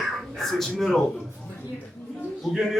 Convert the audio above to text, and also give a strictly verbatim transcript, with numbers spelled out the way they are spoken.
seçimler oldu. Bugün.